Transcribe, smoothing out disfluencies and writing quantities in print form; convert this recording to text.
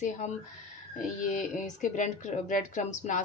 से हम ये इसके ब्रेड क्रम्स बना।